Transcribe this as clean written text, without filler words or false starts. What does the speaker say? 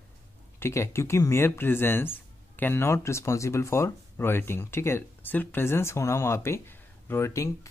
ठीक है, क्योंकि mere presence can not responsible for rioting. ठीक है, सिर्फ प्रेजेंस होना वहाँ पे रॉयटिंग।